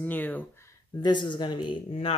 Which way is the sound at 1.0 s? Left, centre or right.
Left.